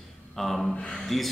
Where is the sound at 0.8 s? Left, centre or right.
Centre.